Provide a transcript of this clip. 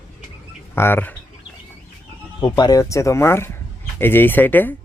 আর ওপারে হচ্ছে তোমার এই যে এই সাইডে।